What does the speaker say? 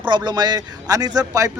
Problem आहे आणि जर पाईप.